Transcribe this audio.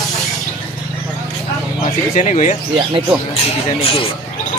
Masih bisa nego ya? Iya, nego. Masih bisa nego.